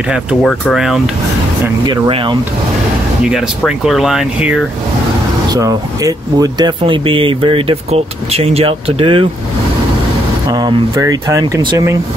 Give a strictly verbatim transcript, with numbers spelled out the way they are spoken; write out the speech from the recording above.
You'd have to work around and get around. You got a sprinkler line here, so it would definitely be a very difficult change out to do. Um, very time consuming.